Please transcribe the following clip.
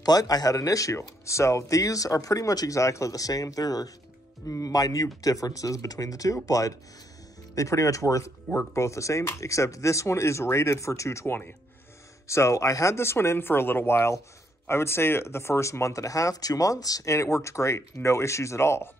But I had an issue. So these are pretty much exactly the same. There are minute differences between the two, but they pretty much work both the same, except this one is rated for 220. So I had this one in for a little while. I would say the first month and a half, 2 months, and it worked great. No issues at all.